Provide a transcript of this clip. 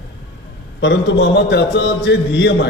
परंतु मामा, त्याचा जे नियम आहे.